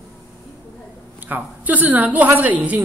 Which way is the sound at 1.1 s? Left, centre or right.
Right.